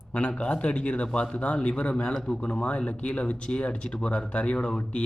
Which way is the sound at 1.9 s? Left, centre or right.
Left.